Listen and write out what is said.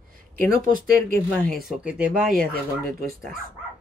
Que no postergues más eso, que te vayas de donde tú estás.